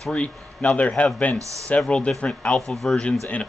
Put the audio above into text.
3. Now there have been several different alpha versions and a